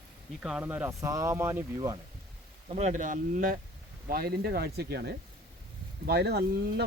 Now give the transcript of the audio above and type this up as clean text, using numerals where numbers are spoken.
ഈ കാണുന്ന ഒരു അസാമാന്യ വ്യൂ ആണ്. നമ്മൾ കണ്ടില്ലേ, നല്ല വയലിന്റെ കാഴ്ചയൊക്കെയാണ്. വയൽ നല്ല